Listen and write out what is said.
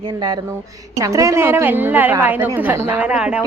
ഉണ്ടായിരുന്നു. ഇത്രയും നേരം എല്ലാവരും വായി നോക്കി നടന്നവനാണ്.